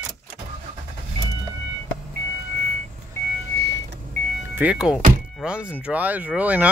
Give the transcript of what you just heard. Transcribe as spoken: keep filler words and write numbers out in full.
Vehicle runs and drives really nice.